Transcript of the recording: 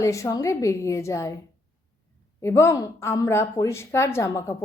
সঙ্গে বেরিয়ে যায় এবং আমরা পরিষ্কার জামাকাপড়।